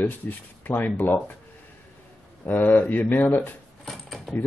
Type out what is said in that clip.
Just plain block. You mount it. You